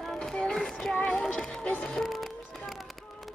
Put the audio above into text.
I'm feeling strange. This room's got a